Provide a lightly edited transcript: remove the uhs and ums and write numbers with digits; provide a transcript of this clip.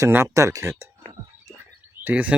নাপ্তার ক্ষেত, ঠিক আছে।